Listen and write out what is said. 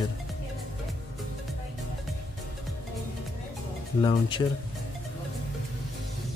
Launcher.